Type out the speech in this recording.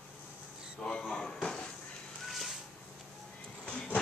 Dog monitor.